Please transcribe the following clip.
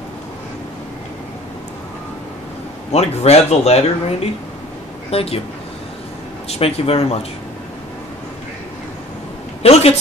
Want to grab the ladder, Randy? Thank you. Thank you very much. Hey, look, it's